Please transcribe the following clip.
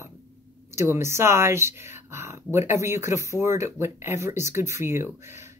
Do a massage, whatever you could afford, whatever is good for you.